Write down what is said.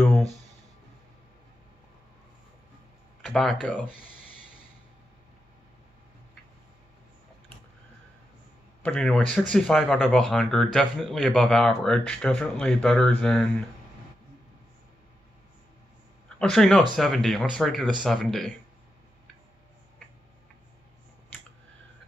Tobacco. But anyway, 65 out of 100, definitely above average, definitely better than... Actually, no, 70. Let's rate it a 70.